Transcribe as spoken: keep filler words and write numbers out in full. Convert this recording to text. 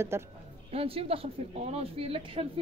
هانتي داخل في ال orange، فيه الكحل.